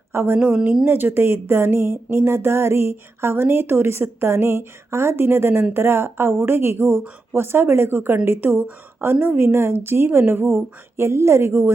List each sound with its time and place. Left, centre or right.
0.1 s a woman's voice: right
0.3 s a woman's voice: centre
0.9 s speech: right